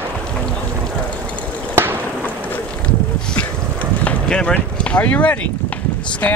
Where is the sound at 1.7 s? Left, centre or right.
Right.